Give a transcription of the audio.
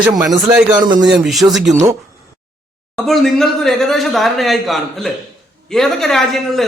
മനസ്സിലായി കാണുമെന്ന് ഞാൻ വിശ്വസിക്കുന്നു. അപ്പോൾ നിങ്ങൾക്കൊരു ഏകദേശ ധാരണയായി കാണും അല്ലേ, ഏതൊക്കെ രാജ്യങ്ങളിൽ.